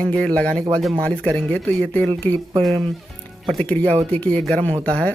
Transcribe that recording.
लगाने के बाद जब मालिश करेंगे तो ये तेल की प्रतिक्रिया होती है कि ये गर्म होता है।